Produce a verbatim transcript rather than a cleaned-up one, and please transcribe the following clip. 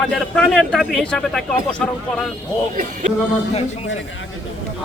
আমাদের প্রাণের দাবি হিসাবে তাকে অপসারণ করা হোক।